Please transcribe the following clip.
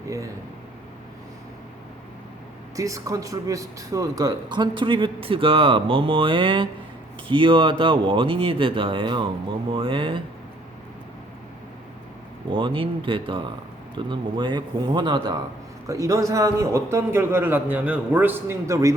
예. This contributes to, 그러니까 contribute가 뭐뭐에 기여하다, 원인이 되다예요. 뭐뭐에 원인 되다 또는 뭐뭐에 공헌하다. 그러니까 이런 상황이 어떤 결과를 낳냐면 worsening the